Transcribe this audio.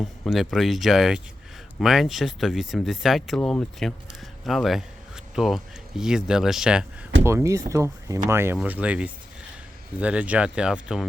Вони проїжджають менше, 180 км. Але хто їздить лише по місту і має можливість заряджати автомобіль.